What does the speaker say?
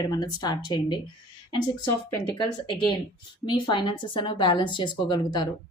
అనేది స్టార్ట్ చేయండి. And six of pentacles, again me finances అనేవి బ్యాలెన్స్ చేసుకోగలుగుతారు.